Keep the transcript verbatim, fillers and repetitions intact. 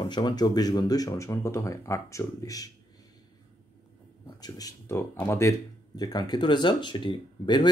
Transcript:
সমান চব্বিশ গুণ দুই সমান সমান কত হয়? আটচল্লিশ, আটচল্লিশ। তো আমাদের যে কাঙ্ক্ষিত রেজাল্ট সেটি বের হয়ে।